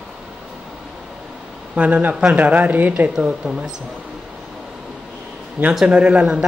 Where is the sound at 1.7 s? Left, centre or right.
Right.